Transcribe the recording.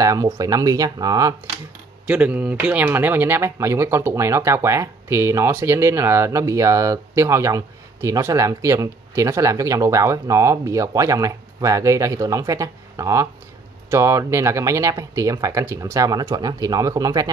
Là 1,5 mi nhá. Đó. Chứ em mà nếu mà nhấn ép ấy mà dùng cái con tụ này nó cao quá thì nó sẽ dẫn đến là nó bị tiêu hao dòng, thì nó sẽ làm cho cái dòng đầu vào ấy nó bị quá dòng này và gây ra hiện tượng nóng phét nhá. Đó. Cho nên là cái máy nhấn ép ấy, thì em phải căn chỉnh làm sao mà nó chuẩn nhá, thì nó mới không nóng phét nhá.